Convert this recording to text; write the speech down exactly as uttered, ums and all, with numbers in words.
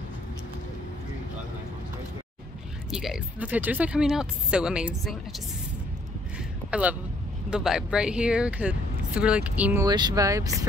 You guys, the pictures are coming out so amazing. I just, I love the vibe right here because super like emo-ish vibes for